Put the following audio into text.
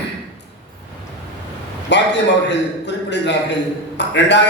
பாக்கியம் அவர்கள் குறிப்பிடுகிறார்கள்.